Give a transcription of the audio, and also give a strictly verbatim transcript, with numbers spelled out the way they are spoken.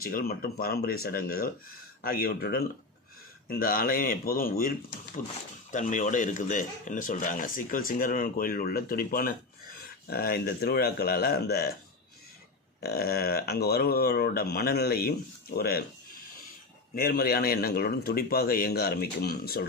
மற்றும் பாரம்பரிய சடங்குகள் ஆகியவற்றுடன் இந்த ஆலயம் எப்போதும் உயிர்ப்பு தன்மையோடு இருக்குது என்று சொல்கிறாங்க. சிக்கல் சிங்காரவேலன் கோயிலில் உள்ள துடிப்பான இந்த திருவிழாக்களால் அந்த அங்கே வருபவரோட மனநிலையும் ஒரு நேர்மறையான எண்ணங்களுடன் துடிப்பாக இயங்க ஆரம்பிக்கும் சொல்கிறாங்க.